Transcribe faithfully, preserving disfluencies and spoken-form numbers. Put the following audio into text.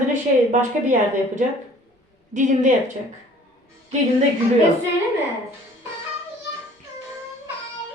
Şey başka bir yerde yapacak. Didim'de yapacak. Didim'de gülüyor. Ya söyleme.